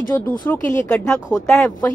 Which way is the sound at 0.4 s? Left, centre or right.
Centre.